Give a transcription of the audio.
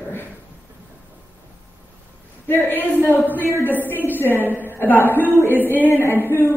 There is no clear distinction about who is in and who